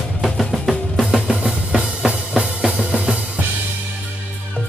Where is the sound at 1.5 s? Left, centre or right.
Right.